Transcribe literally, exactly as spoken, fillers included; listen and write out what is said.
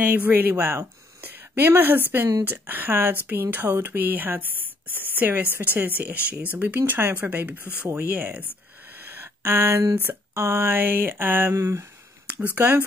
Really well. Me and my husband had been told we had serious fertility issues, and we've been trying for a baby for four years. And I um, was going